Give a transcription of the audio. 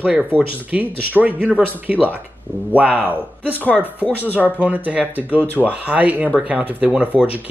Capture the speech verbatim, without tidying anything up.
Player forges a key, destroy Universal Key Lock. Wow. This card forces our opponent to have to go to a high amber count if they want to forge a key.